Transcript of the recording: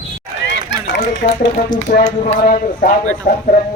ಛತ್ರಪತಿ ಶಿವಾಜಿ ಮಹಾರಾಜರ ಸಾಧು ಸಂತರ.